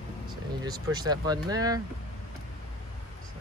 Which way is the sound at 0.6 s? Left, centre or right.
Centre.